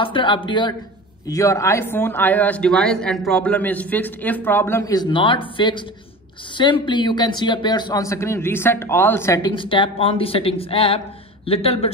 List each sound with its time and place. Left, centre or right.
0.0 s speech: centre